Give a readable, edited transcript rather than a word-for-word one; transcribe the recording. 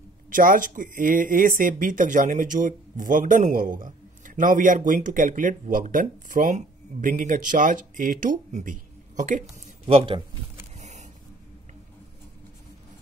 Charge A से B तक जाने में जो work done हुआ होगा, now we are going to calculate work done from bringing a charge A to B. Okay, work done.